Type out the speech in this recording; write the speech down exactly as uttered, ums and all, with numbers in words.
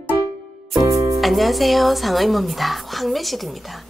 안녕하세요, 상어이모입니다. 황매실입니다.